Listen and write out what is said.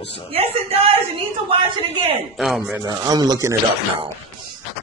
Yes, it does. You need to watch it again. Oh man, I'm looking it up now.